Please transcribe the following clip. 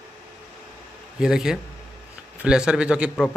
ये देखिए फ्लैशर भी जो कि प्रॉपर।